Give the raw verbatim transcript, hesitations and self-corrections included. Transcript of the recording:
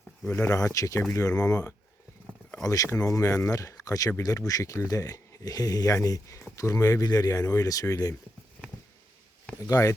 Böyle rahat çekebiliyorum ama alışkın olmayanlar kaçabilir bu şekilde, yani durmayabilir, yani öyle söyleyeyim. Gayet.